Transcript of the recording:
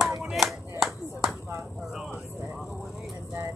And so he bought a replacement, and then.